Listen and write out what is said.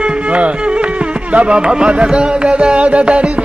The ba ba ba da da da da da.